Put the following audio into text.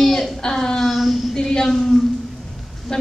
Diríem.